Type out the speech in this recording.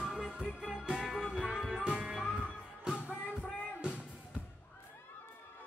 Come ti credevo un anno fa, novembre.